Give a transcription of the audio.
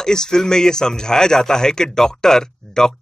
इस फिल्म में ये समझाया जाता है कि डॉक्टर